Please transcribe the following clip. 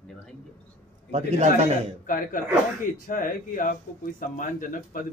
निभाएंगे। पद की लालसा नहीं है। कार्यकर्ताओं की इच्छा है कि आपको कोई सम्मानजनक पद।